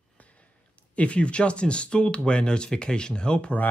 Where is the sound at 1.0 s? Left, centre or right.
Centre.